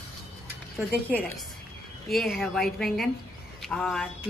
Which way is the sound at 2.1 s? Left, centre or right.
Centre.